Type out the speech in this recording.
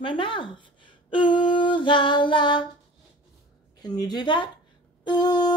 My mouth. Ooh la la. Can you do that? Ooh.